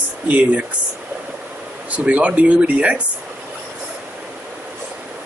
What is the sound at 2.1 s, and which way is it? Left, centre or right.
Speech, right.